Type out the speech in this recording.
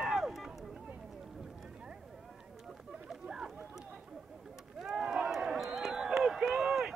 So good!